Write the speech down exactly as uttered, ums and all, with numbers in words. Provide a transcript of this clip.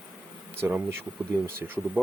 Це рамочку подивимося, якщо добавити.